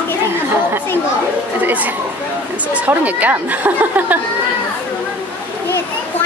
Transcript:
It's holding a gun. Yeah, it's